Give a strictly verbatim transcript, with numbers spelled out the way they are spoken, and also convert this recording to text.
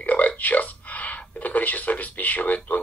Мегаватт-час. Это количество обеспечивает.